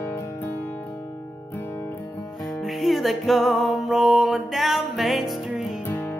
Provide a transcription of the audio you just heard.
Now here they come rolling down Main Street.